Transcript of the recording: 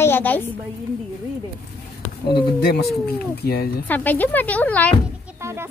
Ya guys. Bayi-bayiin diri deh. Udah gede masih kuki-kuki aja. Sampai jumpa di online. Jadi kita udah